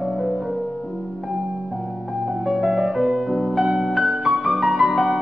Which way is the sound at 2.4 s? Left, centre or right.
Centre.